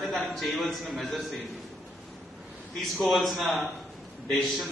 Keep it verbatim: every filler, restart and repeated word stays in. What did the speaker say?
దానికి చేయవలసిన మెజర్స్ ఏంటి, తీసుకోవాల్సిన డెసిషన్స్.